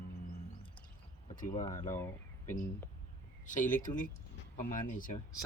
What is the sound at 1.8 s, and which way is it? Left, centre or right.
Speech, centre.